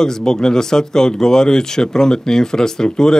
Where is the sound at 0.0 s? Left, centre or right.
Centre.